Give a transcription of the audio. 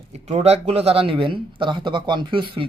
এই প্রোডাক্টগুলো যারা নেবেন তারা হয়তো বা কনফিউজ ফিল।